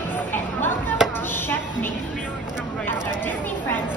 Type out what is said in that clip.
And welcome to Chef Mickey's. As our Disney friends